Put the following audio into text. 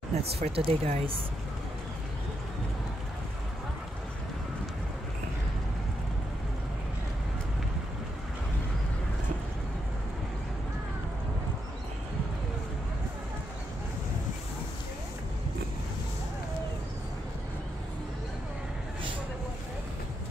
That's for today, guys.